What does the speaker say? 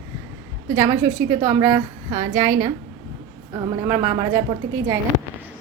তো জামাই ষষ্ঠীতে তো আমরা যাই না, মানে আমার মা মারা যাওয়ার পর থেকেই যাই না।